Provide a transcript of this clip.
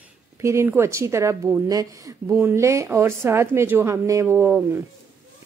फिर इनको अच्छी तरह भून लें और साथ में जो हमने वो।